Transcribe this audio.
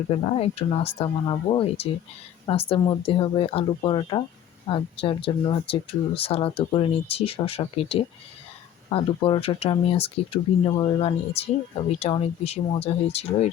বেলা একটু নাস্তা বানাবো। এই যে নাস্তার মধ্যে হবে আলু পরোটা, আর যার জন্য হচ্ছে একটু সালাদও করে নিচ্ছি শসা কেটে। আলু পরোটাটা আমি আজকে একটু ভিন্নভাবে বানিয়েছি, তবে এটা অনেক বেশি মজা হয়েছিল।